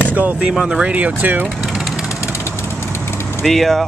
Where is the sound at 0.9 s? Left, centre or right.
Right.